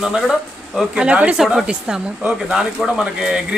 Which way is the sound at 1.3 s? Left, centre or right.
Centre.